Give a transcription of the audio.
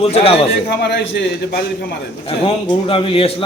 বলছে গাব আছে। খামার আইসে, এই যে বাড়ির খামারে। এখন গরুটা আমি নিয়ে আসলাম।